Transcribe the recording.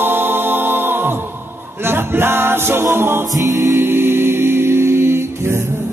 La plage romantique.